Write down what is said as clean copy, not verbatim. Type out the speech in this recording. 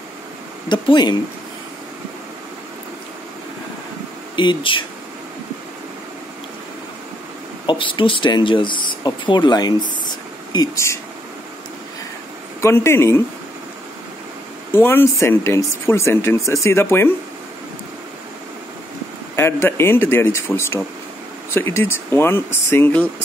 The poem is of two stanzas of four lines each, containing one sentence, full sentence. See the poem? At the end there is full stop. So it is one single